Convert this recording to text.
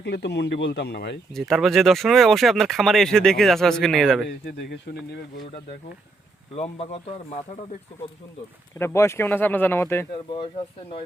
থাকলে তো মুন্ডি বলতাম না ভাই। জি, তারপর যে দর্শক হবে অবশ্যই আপনার খামারে এসে দেখে যাচাই করে নিয়ে যাবে। এসে দেখে শুনে নিবে। গরুটা দেখো লম্বা কত আর মাথাটা দেখছো কত সুন্দর। এটা বয়স কেমন আছে আপনার জানা মতে? এটার বয়স আছে 9।